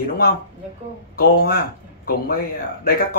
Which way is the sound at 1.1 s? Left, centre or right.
Left.